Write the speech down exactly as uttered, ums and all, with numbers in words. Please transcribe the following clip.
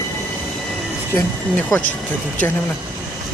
Я не хочу, тягне мене.